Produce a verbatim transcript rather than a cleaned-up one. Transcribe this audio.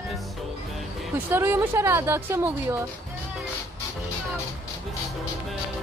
Kuşlar uyumuş herhalde, akşam oluyor.